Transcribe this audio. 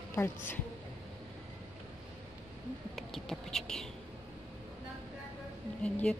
Пальцы. Вот такие тапочки. Для.